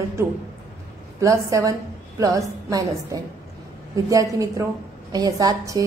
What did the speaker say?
2 plus 7 plus minus 10. વિદ્યાર્થી મિત્રો, અહીંયા 7 છે.